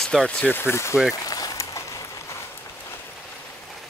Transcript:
Starts here pretty quick.